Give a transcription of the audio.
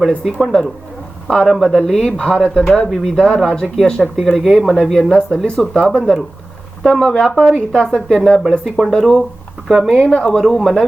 ಬಳಸಿಕೊಂಡರು. ಆರಂಭದಲ್ಲಿ ಭಾರತದ ವಿವಿಧ ರಾಜಕೀಯ ಶಕ್ತಿಗಳಿಗೆ ಮನವಿಯನ್ನ ಸಲ್ಲಿಸುತ್ತಾ ಬಂದರು. ತಮ್ಮ ವ್ಯಾಪಾರಿ ಹಿತಾಸಕ್ತಿಯನ್ನ ಬಳಸಿಕೊಂಡರು. ಕ್ರಮೇಣ ಅವರು ಮನವಿ.